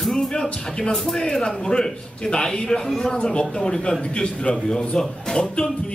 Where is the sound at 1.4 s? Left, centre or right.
Left.